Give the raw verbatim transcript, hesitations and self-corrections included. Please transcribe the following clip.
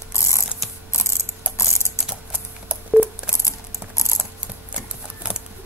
(no speech)